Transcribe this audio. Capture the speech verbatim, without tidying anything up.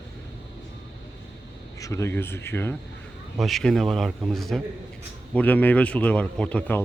Şurada gözüküyor. Başka ne var arkamızda? Burada meyve suları var. Portakal.